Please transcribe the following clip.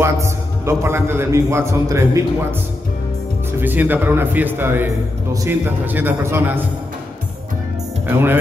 Watts, dos parlantes de 1000 watts son 3000 watts, suficiente para una fiesta de 200, 300 personas en un evento.